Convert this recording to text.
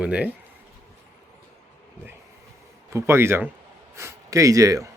네. 붙박이장 꽤 이제예요.